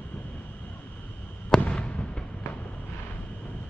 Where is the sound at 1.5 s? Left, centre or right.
Left.